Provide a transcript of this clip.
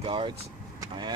Guards. I